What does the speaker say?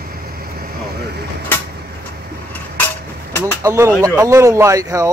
Oh, there it is. A little light help.